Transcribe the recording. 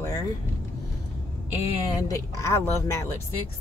And I love matte lipsticks.